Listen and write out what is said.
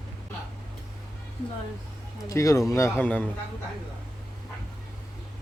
কি করুম না খাম না আমি।